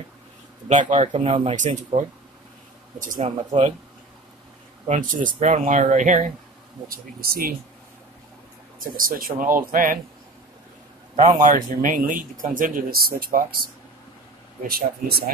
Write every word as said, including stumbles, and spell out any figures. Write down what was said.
The black wire coming out of my extension cord, which is now my plug, runs to this brown wire right here, which if you can see, took a switch from an old fan. Brown wire is your main lead that comes into this switch box. Get a shot from this side.